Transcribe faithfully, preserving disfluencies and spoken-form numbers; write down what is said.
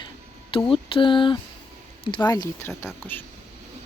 Тут два літра також.